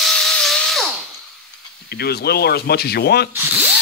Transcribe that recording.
You can do as little or as much as you want.